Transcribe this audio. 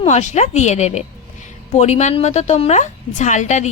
মশলা দিয়ে দেবে। পরিমাণ মতো তোমরা ঝালটা দিয়ে।